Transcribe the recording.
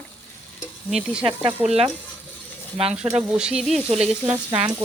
মেথি শাকটা করলাম, মাংসটা বসিয়ে দিয়ে চলে গেছিলাম স্নান।